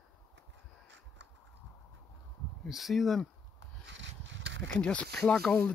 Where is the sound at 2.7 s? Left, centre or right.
Centre.